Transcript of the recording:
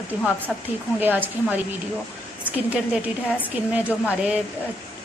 करती हूँ आप सब ठीक होंगे। आज की हमारी वीडियो स्किन के रिलेटेड है। स्किन में जो हमारे